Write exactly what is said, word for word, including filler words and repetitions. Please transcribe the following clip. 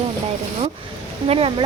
ഉണ്ടായിരുന്നു. അങ്ങനെ നമ്മൾ.